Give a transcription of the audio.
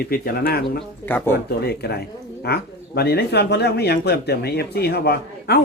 พิจารณาเบิ่งเนาะ ครับผม ส่วนตัวเลขก็ได้อ่ะบัดนี้ในส่วนพอเรื่องไม่หยังเพิ่มเติมให้ FC เฮาบ่เอ้า